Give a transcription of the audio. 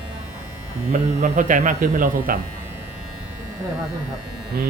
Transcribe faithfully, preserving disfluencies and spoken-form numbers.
มันมันเข้าใจมากขึ้นไหมรองทรงต่ำ เข้าใจมากขึ้นครับ อื